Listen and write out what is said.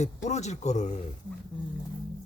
부러질 거를.